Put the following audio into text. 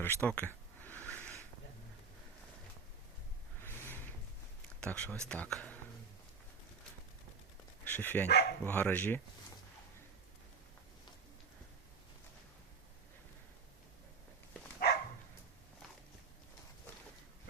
Рештовки. Так що ось так. Шифень в гаражі.